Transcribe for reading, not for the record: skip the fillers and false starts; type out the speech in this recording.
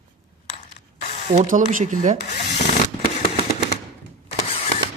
Ortalı bir şekilde.